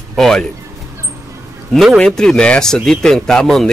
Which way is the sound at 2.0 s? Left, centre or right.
Centre.